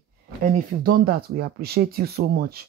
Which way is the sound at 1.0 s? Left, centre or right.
Right.